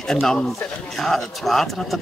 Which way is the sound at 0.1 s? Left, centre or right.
Centre.